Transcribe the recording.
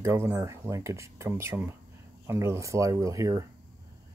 Governor linkage comes from under the flywheel here.